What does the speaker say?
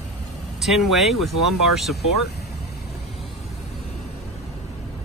10-way with lumbar support.